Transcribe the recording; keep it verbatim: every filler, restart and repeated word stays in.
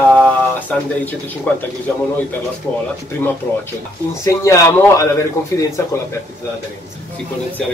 Sunday centocinquanta che usiamo noi per la scuola, il primo approccio. Insegniamo ad avere confidenza con la perdita d'aderenza. Si può iniziare.